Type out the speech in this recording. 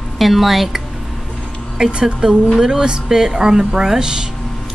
And like, I took the littlest bit on the brush.